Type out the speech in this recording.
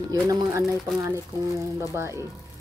Yun ang mga anay panganay kong babae.